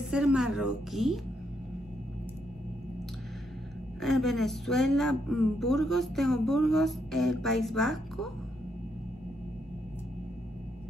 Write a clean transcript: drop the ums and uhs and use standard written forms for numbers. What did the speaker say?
Ser marroquí. Venezuela, Burgos, tengo Burgos, el País Vasco.